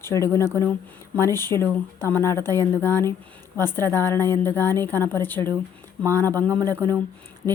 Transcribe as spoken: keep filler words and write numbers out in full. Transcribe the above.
చెడుగునకును, మనుష్యులు తమ నడత యందుగాని వస్త్రధారణ యందుగాని కనపరచెడు మానభంగములకును.